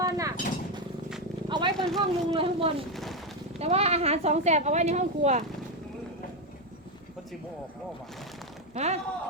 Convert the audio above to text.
น่ะ เอาไว้บนห้องลุงเลยข้างบน แต่ว่าอาหารสองแสบเอาไว้ในห้องครัว มันสิบ่ออกบ่หวาน ฮะ